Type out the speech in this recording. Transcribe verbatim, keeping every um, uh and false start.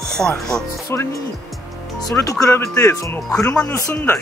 はいはい。それにそれと比べて、その車盗んだ。